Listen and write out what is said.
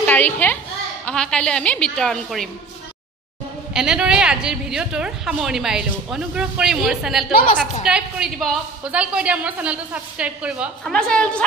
তাৰিখে অহা কাইলৈ আমি বিতৰণ কৰিম। এনেদৰে আজিৰ ভিডিঅ'টোৰ সামৰণি মাৰিলোঁ। অনুগ্ৰহ কৰি মোৰ চেনেলটো ছাবস্ক্ৰাইব কৰি দিব। উজাল কৈ দিয়া, মোৰ চেনেলটো ছাবস্ক্ৰাইব কৰিব। আমাৰ চেনেলটো।